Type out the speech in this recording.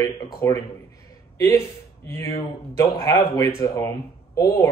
Accordingly. If you don't have weights at home, or